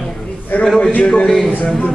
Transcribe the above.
Però vi dico che